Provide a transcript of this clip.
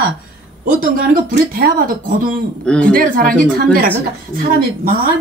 어떤가 하는 거 불에 태워봐도 고등 그대로 자란 게 참되라. 그러니까 사람이 마음.